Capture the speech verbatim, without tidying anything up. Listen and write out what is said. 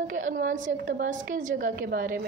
के उन्वान से इक़्तिबास किस जगह के बारे में?